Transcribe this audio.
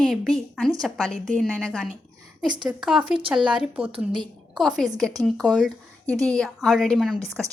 Maybe అని చెప్పాలి దేన్నైనా కానీ. Next, coffee చల్లారిపోతుంది. Coffee is getting cold. ఇది ఆల్రెడీ మనం డిస్కస్.